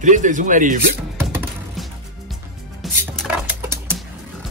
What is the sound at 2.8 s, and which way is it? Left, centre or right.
Music, centre.